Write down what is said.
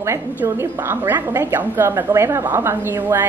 Cô bé cũng chưa biết bỏ, một lát cô bé chọn cơm là cô bé phải bỏ bao nhiêu.